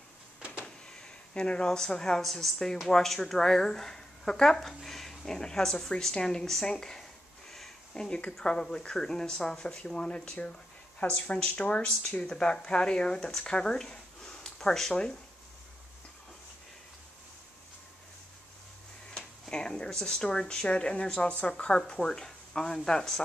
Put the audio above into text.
And it also houses the washer dryer hookup, and it has a freestanding sink. And you could probably curtain this off if you wanted to. Has French doors to the back patio that's covered partially. And there's a storage shed, and there's also a carport on that side.